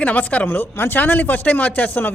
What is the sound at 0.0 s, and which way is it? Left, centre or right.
Speech, left.